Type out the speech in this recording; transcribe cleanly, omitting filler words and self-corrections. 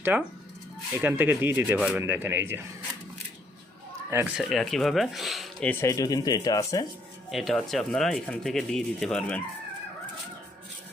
এখান থেকে দিয়ে দিতে পারবেন। দেখেন এই যে একইভাবে এই সাইডেও কিন্তু এটা আছে, এটা হচ্ছে আপনারা এখান থেকে দিয়ে দিতে পারবেন।